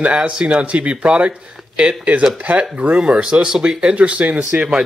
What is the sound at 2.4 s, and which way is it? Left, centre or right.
Speech, right.